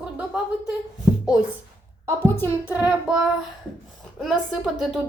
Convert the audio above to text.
Додати. Ось. А потім треба насипати туди.